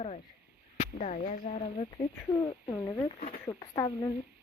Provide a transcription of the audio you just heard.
Короче, да, я зараз виключу, ну, не виключу, поставлю.